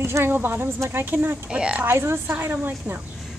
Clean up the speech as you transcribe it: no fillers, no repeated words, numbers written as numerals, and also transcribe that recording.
Triangle bottoms. I'm like, I cannot with ties on the side. I'm like, no.